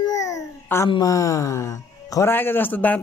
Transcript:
आम्मा, खराएको जस्तो दाँत।